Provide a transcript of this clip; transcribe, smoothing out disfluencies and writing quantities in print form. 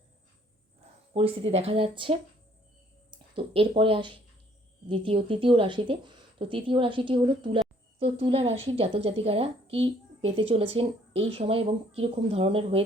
পরিস্থিতি দেখা যাচ্ছে। তো এরপরে আসি তৃতীয় রাশিতে। তো তৃতীয় রাশিটি হলো তুলা। তো তুলা রাশির জাতক জাতিকারা কি পেতে চলেছেন এই সময় এবং কীরকম ধরনের হয়ে